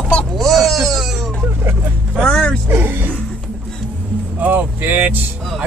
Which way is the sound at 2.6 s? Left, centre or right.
Right.